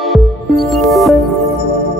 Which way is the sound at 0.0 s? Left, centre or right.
Centre.